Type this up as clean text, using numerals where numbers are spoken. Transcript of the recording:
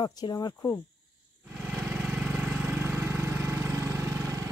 শখ ছিল আমার খুব।